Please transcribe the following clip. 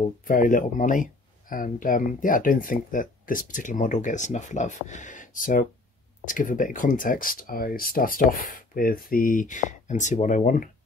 Very little money, and yeah, I don't think that this particular model gets enough love. So to give a bit of context, I started off with the MC101.